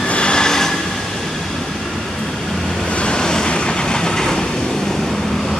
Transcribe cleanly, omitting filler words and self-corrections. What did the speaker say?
(no speech)